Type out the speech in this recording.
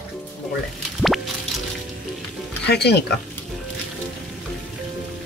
먹을래. 살찌니까.